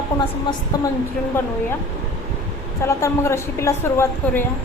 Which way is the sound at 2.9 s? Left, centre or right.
Centre.